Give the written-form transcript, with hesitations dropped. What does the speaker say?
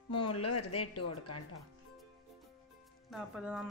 മുകളിൽ വെറുതെ ഇട്ട് കൊടുക്കാം കേട്ടോ. അപ്പോൾ ഇത്.